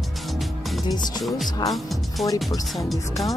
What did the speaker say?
These shoes have 40% discount.